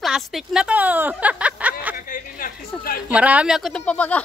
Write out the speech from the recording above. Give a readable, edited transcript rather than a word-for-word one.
Plastic na to. Marami ako itong papaga.